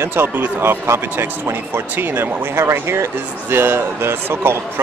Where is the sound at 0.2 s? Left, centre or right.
Right.